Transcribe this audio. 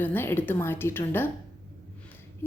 ഒന്ന് എടുത്ത് മാറ്റിയിട്ടുണ്ട്.